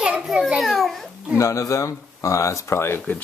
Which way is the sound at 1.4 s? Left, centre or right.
Left.